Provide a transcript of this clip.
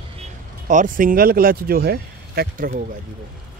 और single clutch जो है ट्रैक्टर होगा जी वो।